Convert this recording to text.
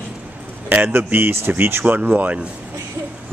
And the Beast have each won one.